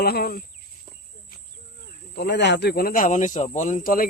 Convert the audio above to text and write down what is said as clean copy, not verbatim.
এখন। তলে দেখা, তুই কোনে দেখা বানিস বল তলে।